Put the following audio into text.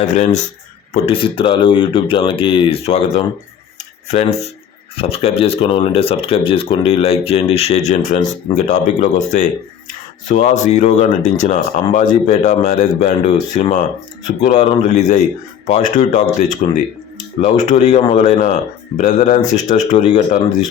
Hi friends, పొట్టి చిత్రాలు YouTube ఛానల్కి స్వాగతం. ఫ్రెండ్స్, సబ్స్క్రైబ్ చేసుకుని ఉంటే సబ్స్క్రైబ్ చేసుకోండి, లైక్ చేయండి, షేర్ చేయండి. ఫ్రెండ్స్, ఇంకా టాపిక్లోకి వస్తే, సుహాస్ హీరోగా నటించిన అంబాజీపేట marriage band cinema శుక్రవారం రిలీజ్ అయి పాజిటివ్ టాక్ తెచ్చుకుంది. లవ్ స్టోరీగా మొదలైన brother and sister స్టోరీగా turn.